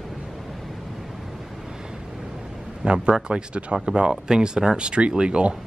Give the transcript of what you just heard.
Now Breck likes to talk about things that aren't street legal.